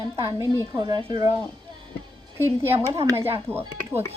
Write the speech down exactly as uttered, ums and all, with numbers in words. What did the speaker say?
น้ำตาลไม่มีคอเลสเตอรอล ครีมเทียมก็ทำมาจากถั่วถั่ว